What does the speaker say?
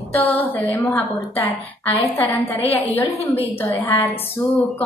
Todos debemos aportar a esta gran tarea y yo les invito a dejar sus